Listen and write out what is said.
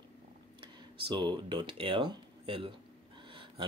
So dot L, L.